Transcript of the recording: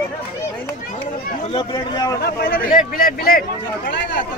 Plate plate plate.